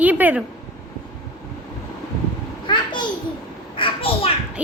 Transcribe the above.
એ પહેરું.